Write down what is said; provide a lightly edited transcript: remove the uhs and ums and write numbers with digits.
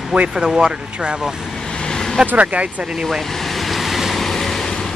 Way for the water to travel. That's what our guide said anyway.